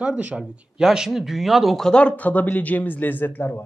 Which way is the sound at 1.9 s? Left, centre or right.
Centre.